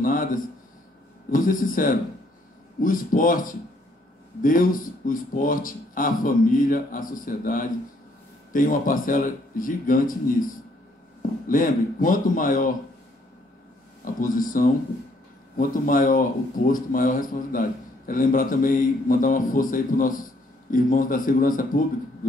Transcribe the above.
Abandonadas. Vou ser sincero, o esporte, Deus, o esporte, a família, a sociedade, tem uma parcela gigante nisso. Lembre, quanto maior a posição, quanto maior o posto, maior a responsabilidade. Quero lembrar também, mandar uma força aí para os nossos irmãos da segurança pública, do